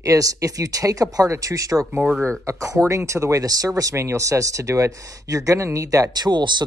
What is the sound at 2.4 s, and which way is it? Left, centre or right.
Speech, right.